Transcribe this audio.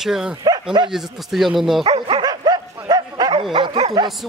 Она ездит постоянно на охоту. Ну, а тут у нас